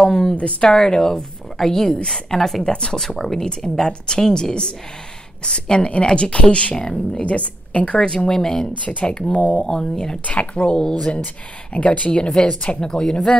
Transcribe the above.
From the start of our youth, and I think that's also where we need to embed changes in education, just encouraging women to take more on, you know, tech roles and go to university, technical university.